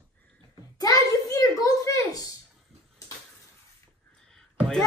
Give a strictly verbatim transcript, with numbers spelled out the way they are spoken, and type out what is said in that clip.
Dad, you feed her goldfish. Oh, yeah.